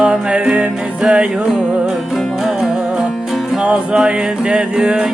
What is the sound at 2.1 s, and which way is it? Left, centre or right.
Music, centre.